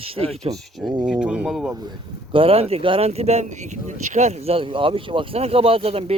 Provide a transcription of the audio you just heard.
İşte 2 ton. Herkes işte 2 ton malı var bu. Garanti garanti ben çıkar. Zaten. Abi baksana kabağı zaten.